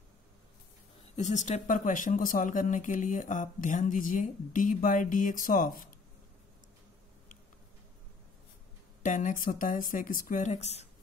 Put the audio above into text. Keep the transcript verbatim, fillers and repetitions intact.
इस स्टेप पर क्वेश्चन को सॉल्व करने के लिए आप ध्यान दीजिए, d by d x of tan x होता है sec square x.